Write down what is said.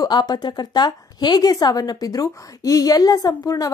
ಆ ಪತ್ರಕರ್ತ ಹೇಗೆ ಸಾವನ್ನಪ್ಪಿದ್ರು, ಈ ಎಲ್ಲ ಸಂಪೂರ್ಣ.